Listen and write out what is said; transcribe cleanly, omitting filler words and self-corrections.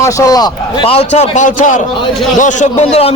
মাশাআল্লাহ, Pulsar Pulsar. দর্শক বন্ধুরা, আমি